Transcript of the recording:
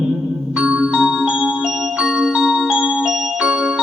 (no speech)